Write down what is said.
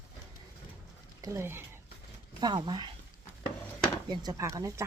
ก็เลย ฟ้าวมา เปลี่ยนเสื้อผ้ากันนะจ๊ะ